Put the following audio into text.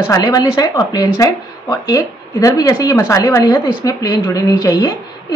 मसाले वाली साइड और प्लेन साइड, और एक इधर भी जैसे ये मसाले वाली है तो इसमें प्लेन जुड़े नहीं चाहिए।